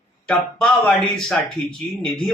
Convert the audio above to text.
टप्पावाढीसाठीची निधी.